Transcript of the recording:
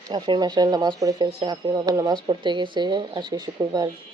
আফরিন মাশাআল্লাহ নামাজ পড়ে ফেলছে। আফরিন বাবা নামাজ পড়তে গেছে, আজকে শুক্রবার।